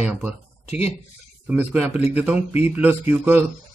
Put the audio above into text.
यहाँ पर, ठीक है। तो मैं इसको यहाँ पे लिख देता हूँ, P plus Q का।